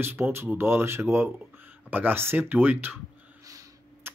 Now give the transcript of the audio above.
Pontos no dólar, chegou a pagar 108.